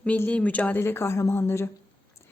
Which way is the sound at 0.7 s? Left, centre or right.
Left.